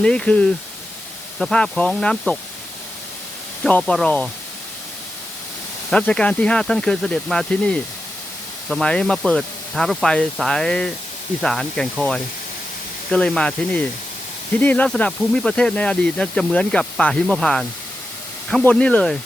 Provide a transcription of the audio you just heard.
นี่คือ สภาพของน้ำตกจปร รัชกาลที่ 5 ท่านเคยเสด็จมาที่นี่ สมัยมาเปิดทางรถไฟสายอีสานแก่งคอย ก็เลยมาที่นี่ ที่นี่ลักษณะภูมิประเทศในอดีตนะจะเหมือนกับป่าหิมพานต์ ข้างบนนี่เลย